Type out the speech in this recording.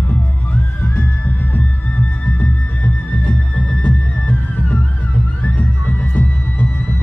(no speech)